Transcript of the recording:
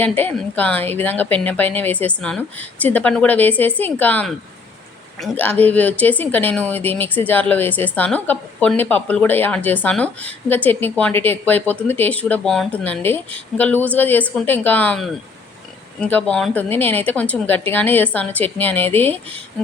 అంటే ఇంకా ఈ విధంగా పెన్నె పైనే వేసేస్తున్నాను. చింతపండు కూడా వేసేసి ఇంకా అవి ఇవి వచ్చేసి ఇంకా నేను ఇది మిక్సీ జార్లో వేసేస్తాను. ఇంకా కొన్ని పప్పులు కూడా యాడ్ చేస్తాను. ఇంకా చట్నీ క్వాంటిటీ ఎక్కువ అయిపోతుంది, టేస్ట్ కూడా బాగుంటుందండి. ఇంకా లూజ్గా చేసుకుంటే ఇంకా ఇంకా బాగుంటుంది. నేనైతే కొంచెం గట్టిగానే చేస్తాను చట్నీ అనేది.